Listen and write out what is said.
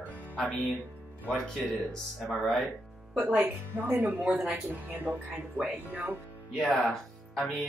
I mean, what kid is, am I right? But like, not in a more than I can handle kind of way, you know? Yeah, I mean,